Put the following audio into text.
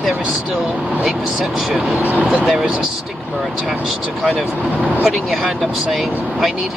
There is still a perception that there is a stigma attached to kind of putting your hand up saying, I need